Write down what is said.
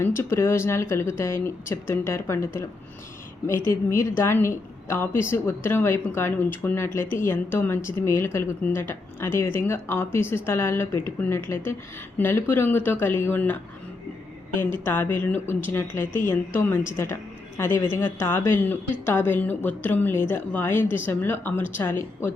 మంచి ప్రయోజనాలు కలుగుతాయని చెప్తుంటారు పండితులు. అయితే మీరు దాన్ని ఆఫీసు ఉత్తరం వైపు కానీ ఉంచుకున్నట్లయితే ఎంతో మంచిది, మేలు కలుగుతుందట. అదేవిధంగా ఆఫీసు స్థలాల్లో పెట్టుకున్నట్లయితే నలుపు రంగుతో కలిగి ఉన్న తాబేలును ఉంచినట్లయితే ఎంతో మంచిదట. అదేవిధంగా తాబేలును ఉత్తరం లేదా వాయు దిశలో అమర్చాలి.